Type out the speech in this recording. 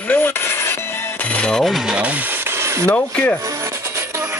Não. Não. Não o quê?